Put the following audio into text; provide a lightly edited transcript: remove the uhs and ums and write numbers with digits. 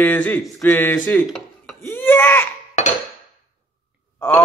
Squeezie, squeezie. Yeah!